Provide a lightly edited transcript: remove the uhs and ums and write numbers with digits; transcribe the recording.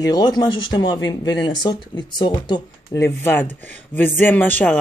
לראות משהו שאתם אוהבים ולנסות ליצור אותו לבד. וזה מה.